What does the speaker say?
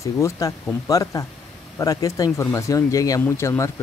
Si gusta, comparta para que esta información llegue a muchas más personas.